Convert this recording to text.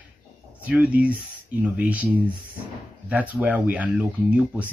Through these innovations, that's where we unlock new possibilities.